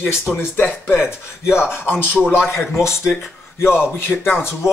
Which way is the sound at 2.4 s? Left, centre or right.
Left.